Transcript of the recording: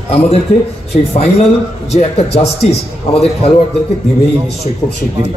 আমাদেরকে সেই ফাইনাল যে একটা জাস্টিস আমাদের খেলোয়াড়দেরকে দেবেই নিশ্চয়ই খুব শিগগিরই।